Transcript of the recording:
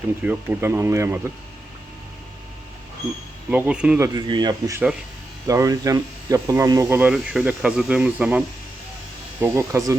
Sıkıntı yok. Buradan anlayamadık. Logosunu da düzgün yapmışlar. Daha önceden yapılan logoları şöyle kazıdığımız zaman logo kazınıyor.